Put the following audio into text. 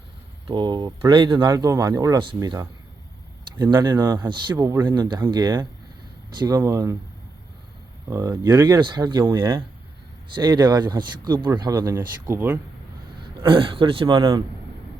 또 blade 날도 많이 올랐습니다. 옛날에는 한 15불 했는데 한 개에, 지금은 여러 개를 살 경우에 세일해 가지고 한 19불 하거든요. 19불. 그렇지만은